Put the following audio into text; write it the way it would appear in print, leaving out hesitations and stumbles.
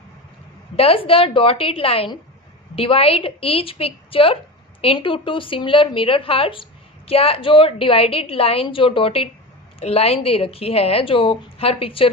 Does the dotted line divide each picture into two similar mirror halves? क्या जो divided line, जो dotted line दे रखी है जो हर पिक्चर